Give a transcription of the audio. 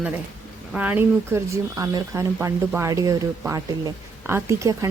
റാണി മുഖർജിയും ആമിർ ഖാനും പണ്ട് പാടിയ ഒരു പാട്ടില്ലേ, ആത്തിക്ക.